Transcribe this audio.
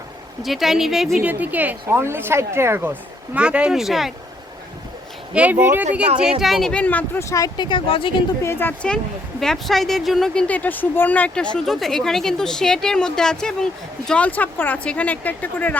যেটাই নিবে এই ভিডিও থেকে অনলি 60 টাকা গজ। মাত্র যেটাই নিবে। 60। এই ভিডিও থেকে যেটাই নেবেন মাত্র 60 টাকা গজে কিন্তু পেয়ে যাচ্ছেন। ব্যবসায়ীদের জন্য কিন্তু এটা সুবর্ণ একটা সুযোগ। এখানে কিন্তু সেটের মধ্যে আছে এবং জল ছাপ করা আছে। এখানে একটা একটা করে।